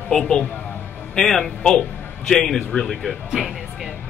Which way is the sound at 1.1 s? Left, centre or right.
Centre.